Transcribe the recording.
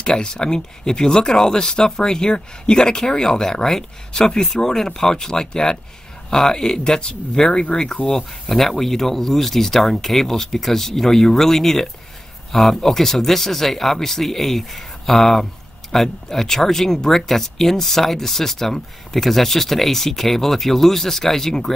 Guys, I mean, if you look at all this stuff right here, you got to carry all that, right? So if you throw it in a pouch like that, that's very, very cool. And that way you don't lose these darn cables because, you know, you really need it. Okay, so this is obviously a charging brick that's inside the system because that's just an AC cable. If you lose this, guys, you can grab